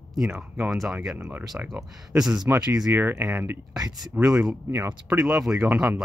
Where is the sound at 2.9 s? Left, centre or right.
Right.